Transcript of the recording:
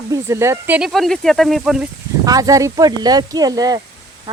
भिजलं, त्यांनी पण भिजते, आता मी पण भिजते. आजारी पडलं केलं.